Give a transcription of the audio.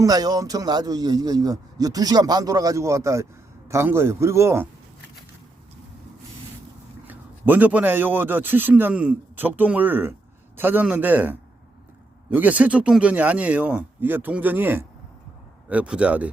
엄청나요. 엄청나죠. 이거 2시간 반 돌아가지고 왔다 다 한 거예요. 그리고 먼저 번에 요거 저 70년 적동을 찾았는데 요게 세척 동전이 아니에요. 이게 동전이 보자 어디.